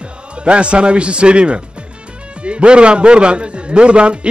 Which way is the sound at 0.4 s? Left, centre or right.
Right.